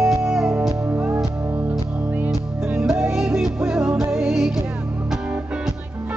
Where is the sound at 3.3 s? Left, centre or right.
Centre.